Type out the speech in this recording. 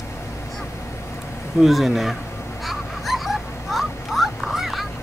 Who's in there?